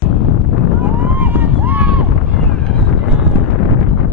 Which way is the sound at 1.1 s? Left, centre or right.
Right.